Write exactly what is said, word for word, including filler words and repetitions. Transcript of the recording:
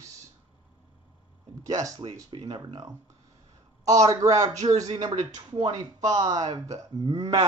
I'd guess Leafs, but you never know. Autograph jersey number to twenty-five, Matt.